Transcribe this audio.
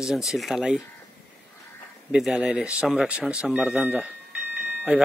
सृजनशीलतालाई विद्यालयले संरक्षण, सम्वर्धन र।